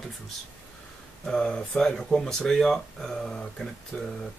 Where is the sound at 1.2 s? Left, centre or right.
Centre.